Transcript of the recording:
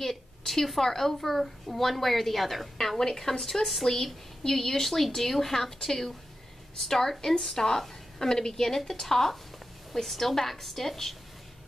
Get too far over one way or the other. Now when it comes to a sleeve, you usually do have to start and stop. I'm going to begin at the top. We still backstitch.